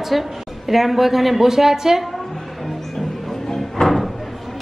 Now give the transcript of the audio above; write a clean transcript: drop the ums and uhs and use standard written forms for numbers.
Rambo এখানে বসে আছে।